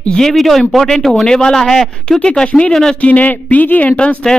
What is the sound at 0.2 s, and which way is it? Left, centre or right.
Speech, centre.